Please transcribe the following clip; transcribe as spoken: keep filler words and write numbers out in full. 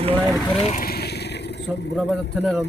লড়াইয়ের পরে সব গোরাবাজার থানার।